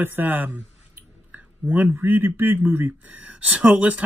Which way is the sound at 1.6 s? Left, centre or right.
Right.